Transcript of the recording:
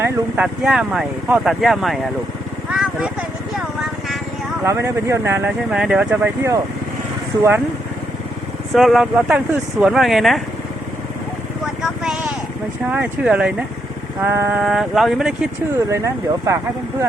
ลุงตัดหญ้าใหม่ พ่อตัดหญ้าใหม่อ่ะลูก ว่าไม่เคยไปเที่ยวมานานแล้ว เราไม่ได้ไปเที่ยวนานแล้วใช่ไหมเดี๋ยวเราจะไปเที่ยวสวนเราตั้งชื่อสวนว่าไงนะ สวนกาแฟ ไม่ใช่ชื่ออะไรนะเรายังไม่ได้คิดชื่อเลยนะ เดี๋ยวฝากให้เพื่อนๆ